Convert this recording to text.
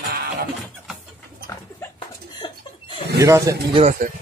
Minggir sik, minggir sik.